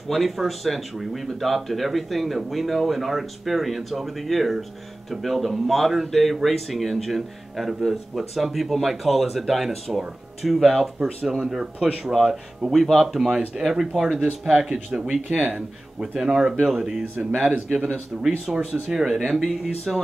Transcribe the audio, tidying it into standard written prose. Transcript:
21st century. We've adopted everything that we know in our experience over the years to build a modern day racing engine out of what some people might call as a dinosaur. Two valve per cylinder, push rod, but we've optimized every part of this package that we can within our abilities, and Matt has given us the resources here at MBE